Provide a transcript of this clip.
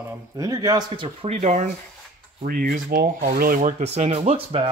And then your gaskets are pretty darn reusable. I'll really work this in. It looks bad.